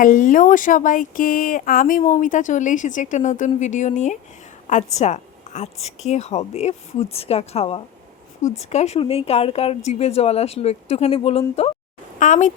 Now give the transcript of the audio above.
Hello সবাইকে, আমি মৌমিতা চলে এসেছি একটা নতুন ভিডিও নিয়ে। আচ্ছা, আজকে হবে ফুচকা খাওয়া। ফুচকা শুনেই কার কার জিভে জল আসলো একটুখানি বলুন তো। আমি।